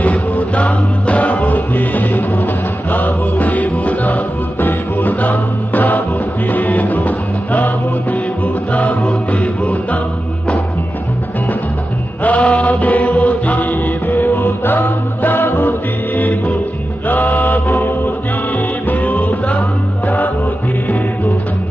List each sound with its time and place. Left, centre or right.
0.0 s music: left
8.7 s music: left
12.2 s mantra: left
14.1 s music: left
17.1 s a capella: left
18.9 s music: left